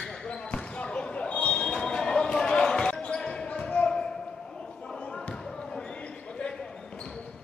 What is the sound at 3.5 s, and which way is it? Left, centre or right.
Basketball bounce, left.